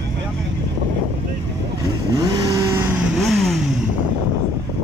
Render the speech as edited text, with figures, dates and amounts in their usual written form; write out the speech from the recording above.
(no speech)